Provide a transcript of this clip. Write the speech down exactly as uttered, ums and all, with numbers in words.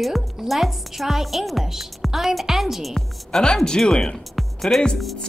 Let's Try English. I'm Angie. And I'm Julian. Today's